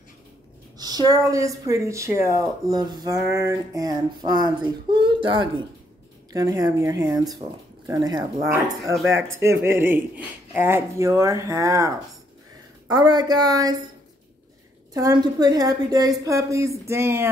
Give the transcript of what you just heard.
Shirley is pretty chill. Laverne and Fonzie, whoo doggy, gonna have your hands full. Gonna have lots of activity at your house. All right, guys, time to put Happy Days puppies down.